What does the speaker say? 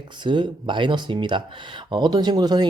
X-입니다. 어떤 친구들 선생님